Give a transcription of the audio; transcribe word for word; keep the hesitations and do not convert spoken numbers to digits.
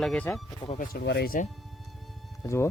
લાગે છે, તો કોક છોડવા રહી છે, જુઓ.